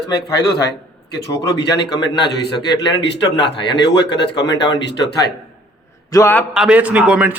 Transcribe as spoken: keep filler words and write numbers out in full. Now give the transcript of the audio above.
એક ફાયદો થાય કે છોકરો બીજાની કમેન્ટ ના જોઈ શકે, એટલે એને ડિસ્ટર્બ ના થાય. અને એવું હોય કદાચ કમેન્ટ આવે, ડિસ્ટર્બ થાય. જો આ આ બેચની કોમેન્ટ.